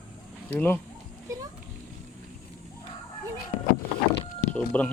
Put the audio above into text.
Yun o. Sobrang.